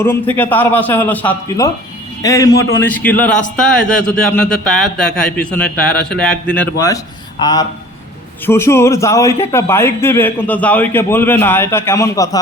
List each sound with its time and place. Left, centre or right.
0.0 s a man's voice: centre
2.6 s a man's voice: left
2.8 s a man's voice: centre